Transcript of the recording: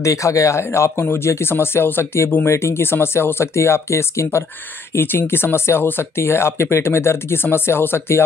देखा गया है। आपको नोजिया की समस्या हो सकती है, वोमिटिंग की समस्या हो सकती है, आपके स्किन पर ईचिंग की समस्या हो सकती है, आपके पेट में दर्द की समस्या हो सकती है।